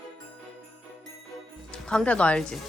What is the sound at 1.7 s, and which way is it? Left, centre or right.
Speech, centre.